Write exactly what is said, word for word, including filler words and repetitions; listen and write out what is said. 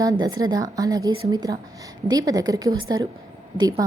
దశరథ అలాగే సుమిత్ర దీప దగ్గరికి వస్తారు. దీప.